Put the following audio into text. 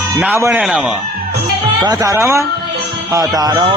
ના બને એનામાં. કા તારામાં? હા, તારામાં.